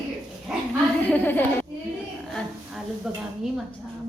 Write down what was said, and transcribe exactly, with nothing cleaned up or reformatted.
आलोच बघा आम्ही माझ्या.